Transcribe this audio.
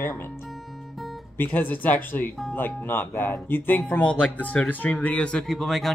Because it's actually, like, not bad. You'd think from all, like, the SodaStream videos that people make on